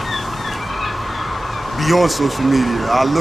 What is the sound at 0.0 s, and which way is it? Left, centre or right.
Fowl, centre.